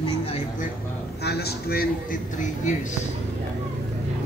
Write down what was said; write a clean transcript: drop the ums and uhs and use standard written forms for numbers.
Ay halos 23 years.